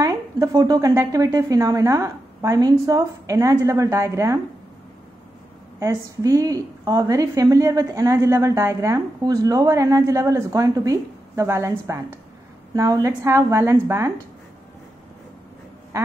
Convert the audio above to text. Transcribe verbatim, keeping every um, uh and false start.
The photoconductivity phenomena by means of energy level diagram. As we are very familiar with energy level diagram, whose lower energy level is going to be the valence band. Now let's have valence band.